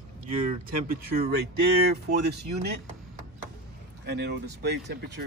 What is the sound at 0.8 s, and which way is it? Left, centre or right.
Speech, right.